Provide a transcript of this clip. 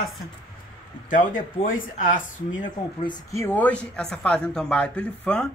Então depois a Sumina comprou isso aqui. Hoje essa fazenda tombada pelo IPHAN.